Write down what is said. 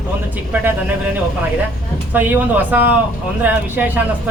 ಒಂದು ಚಿಕ್ಕಪೇಟೆ ದೊನ್ನೆ ಬಿರಿಯಾನಿ ಓಪನ್ ಆಗಿದೆ. ಸೊ ಈ ಒಂದು ಹೊಸ ಅಂದರೆ ವಿಶೇಷ ಅನ್ನಿಸ್ತು.